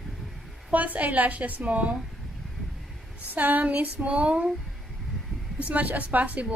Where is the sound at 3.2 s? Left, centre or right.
Right.